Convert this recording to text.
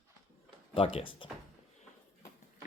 Tak jest.